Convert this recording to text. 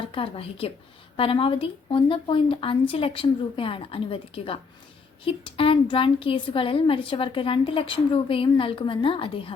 സർക്കാർ വഹിക്കും. പരമാവധി 1.5 ലക്ഷം രൂപയാണ് അനുവദിക്കുക. Hit and run കേസുകളിൽ മരിച്ചവർക്ക് 2 ലക്ഷം രൂപയും നൽകുമെന്ന് അദ്ദേഹം.